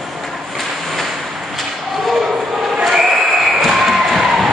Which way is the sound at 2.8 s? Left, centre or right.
Centre.